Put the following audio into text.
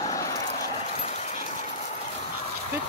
Good.